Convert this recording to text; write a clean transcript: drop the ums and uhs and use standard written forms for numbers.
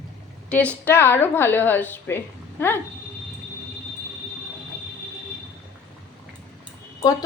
টেস্টটা আরও ভালো আসবে। হ্যাঁ, কত।